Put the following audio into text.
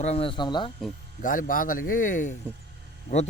వేసంలో గాలి బాగా తలిగి గ్రోత్.